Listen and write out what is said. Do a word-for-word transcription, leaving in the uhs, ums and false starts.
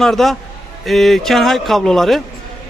Bunlar da e, Kenhai kabloları.